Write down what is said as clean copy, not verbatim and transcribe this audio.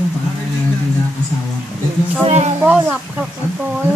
So yun po, napakalaki po.